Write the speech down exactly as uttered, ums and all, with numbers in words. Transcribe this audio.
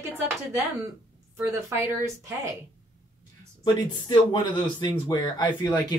It's up to them for the fighters' pay. But it's still one of those things where I feel like if